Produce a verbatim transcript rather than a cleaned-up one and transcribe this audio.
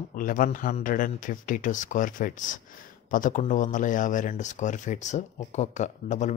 Eleven hundred and fifty two square feets, పదకొండు వందల యాభై రెండు స్క్వేర్ ఫీట్స్ ఒక్కొక్క డబుల్.